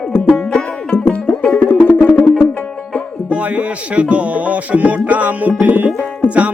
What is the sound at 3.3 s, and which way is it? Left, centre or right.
Music, right.